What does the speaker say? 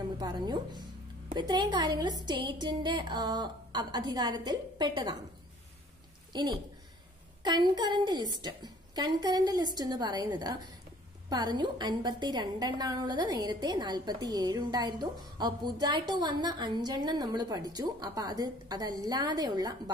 നമ്മൾ പറഞ്ഞു. അപ്പൊ ഇത്രയും കാര്യങ്ങൾ സ്റ്റേറ്റിന്റെ അധികാരത്തിൽ പെട്ടതാണ്. ഇനി concurrent list. Concurrent list എന്ന് പറയുന്നത് പറഞ്ഞു 52 എണ്ണാണുള്ളത്. നേരത്തെ 47 ഉണ്ടായിരുന്നു. പുതുതായിട്ട് വന്ന 5 എണ്ണം നമ്മൾ പഠിച്ചു. അപ്പൊ അതല്ലാതെയുള്ള